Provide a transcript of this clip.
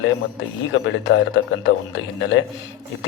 ಮತ್ತು ಈಗ ಬೆಳೀತಾ ಇರತಕ್ಕಂಥ ಒಂದು ಹಿನ್ನೆಲೆ.